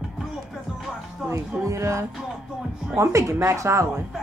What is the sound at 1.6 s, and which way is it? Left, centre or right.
Speech, right.